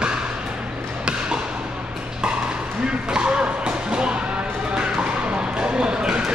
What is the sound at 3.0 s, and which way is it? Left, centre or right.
Music, right.